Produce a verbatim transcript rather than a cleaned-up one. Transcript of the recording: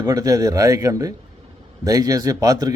పడితే అది రాయకండి దయచేసి. పాత్రిక.